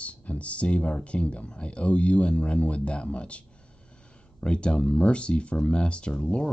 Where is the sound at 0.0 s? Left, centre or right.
Left; by 6.5 s centre.